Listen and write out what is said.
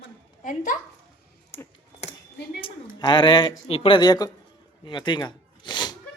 ఎంత? అరే, ఇప్పుడే తీయకు, ఇంకా.